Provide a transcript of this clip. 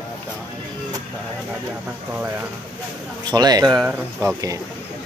Soleh. Soleh. Oke.